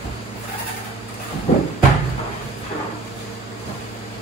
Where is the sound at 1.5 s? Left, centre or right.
Left.